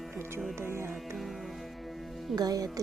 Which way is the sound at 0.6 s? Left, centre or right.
Right.